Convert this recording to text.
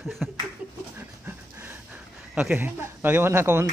Oke, bagaimana komentar?